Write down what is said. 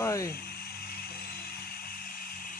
Bye.